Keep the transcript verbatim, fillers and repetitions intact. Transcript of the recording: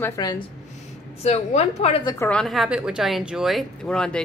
My friends. So one part of the Quran habit, which I enjoy, we're on day